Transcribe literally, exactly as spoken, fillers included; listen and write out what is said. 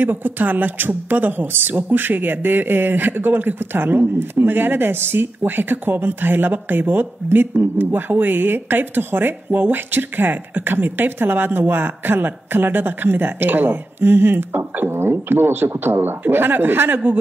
Ku taala Jubbada Hoose, waa kuu sheegaya dee gobolkay ku taalo. Magaaladaasi waxay ka kooban tahay laba qaybood. Mid waxaweeye qaybta hore waa wax jirkaaga ka mid, qaybta labaadna waa kaladh, kaladhada ka mida. Jubbada Hoose ku taallaa. Hana.